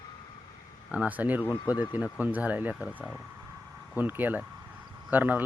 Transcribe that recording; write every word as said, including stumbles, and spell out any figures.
आणि असा निर्गुण पद्धतीनं खून झाला आहे लेकराचा, अहो खून केला आहे करणार.